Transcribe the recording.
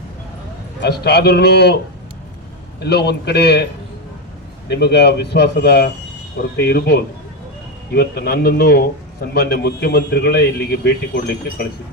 ಅಷ್ಟಾದ್ರೂ ಎಲ್ಲೋ ಒಂದು ಕಡೆ ನಿಮಗ ವಿಶ್ವಾಸದ ಕೊರತೆ ಇರ್ಬೋದು. ಇವತ್ತು ನನ್ನನ್ನು ಸನ್ಮಾನ್ಯ ಮುಖ್ಯಮಂತ್ರಿಗಳೇ ಇಲ್ಲಿಗೆ ಭೇಟಿ ಕೊಡಲಿಕ್ಕೆ ಕಳಿಸಿದ್ರು.